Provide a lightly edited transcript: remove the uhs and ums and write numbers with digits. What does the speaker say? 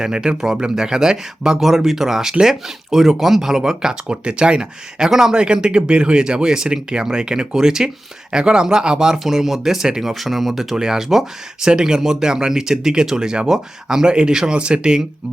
ইন্টারনেটের প্রবলেম দেখা দেয় বা ঘরের ভিতরে আসলে ওই রকম ভালোভাবে কাজ করতে চায় না। এখন আমরা এখান থেকে বের হয়ে যাব। এই সেটিংটি আমরা এখানে করেছি। এখন আমরা আবার ফোনের মধ্যে সেটিং অপশনের মধ্যে চলে আসব। সেটিংয়ের মধ্যে আমরা নিচের দিকে চলে যাব। আমরা এডিশনাল সেটিং।